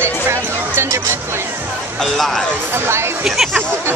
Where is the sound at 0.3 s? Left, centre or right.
Right.